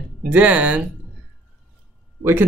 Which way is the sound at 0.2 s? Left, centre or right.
Right.